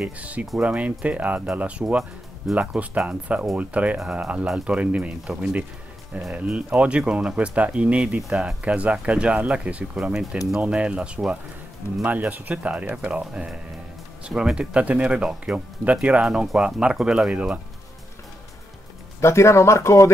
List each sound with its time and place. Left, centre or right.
0.2 s speech: right
12.0 s speech: right
19.2 s speech: left